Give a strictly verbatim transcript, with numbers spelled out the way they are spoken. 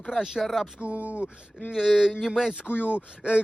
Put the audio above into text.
Краще арабською, е, німецькою, е,